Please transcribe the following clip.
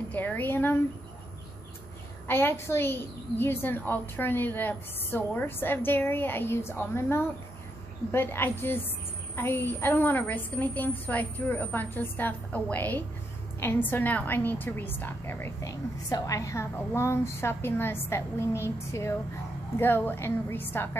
Dairy in them. I actually use an alternative source of dairy. I use almond milk, but I don't want to risk anything, so I threw a bunch of stuff away. And so now I need to restock everything. So I have a long shopping list that we need to go and restock.